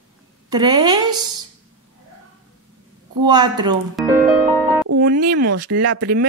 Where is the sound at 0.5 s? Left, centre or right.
Centre.